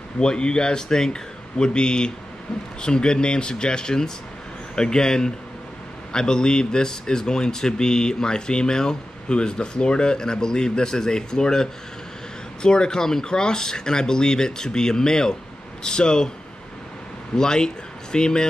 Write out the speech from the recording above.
What you guys think would be some good name suggestions. Again, I believe this is going to be my female, who is the Florida, and I believe this is a Florida Common Cross, and I believe it to be a male. So, light female.